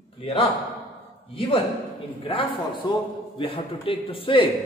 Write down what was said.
ಕ್ಲಿಯರಾ? Even in graph also we have to take the same.